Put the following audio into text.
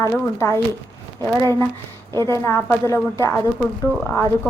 ఉంటాయి. ఎవరైనా ఏదైనా ఆపదలో ఉంటే ఆదుకుంటూ.